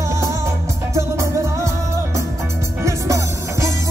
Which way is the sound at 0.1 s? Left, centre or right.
Right.